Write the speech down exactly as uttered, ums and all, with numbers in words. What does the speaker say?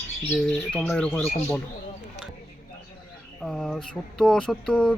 যে তোমরা এরকম এরকম বলো। আহ, সত্য অসত্য।